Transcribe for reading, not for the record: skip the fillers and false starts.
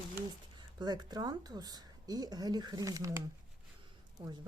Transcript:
Є плектрантус і геліхризмум. Ось.